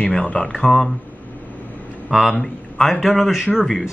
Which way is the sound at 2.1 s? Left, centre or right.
Centre.